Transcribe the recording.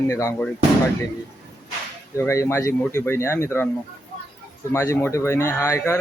रांगोळी काढलेली. तेव्हा ही माझी मोठी बहीण आहे हा मित्रांनो, ती माझी मोठी बहीण आहे. हाय कर.